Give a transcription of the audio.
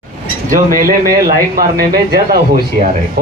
जो मेले में लाइन मारने में ज्यादा होशियार है।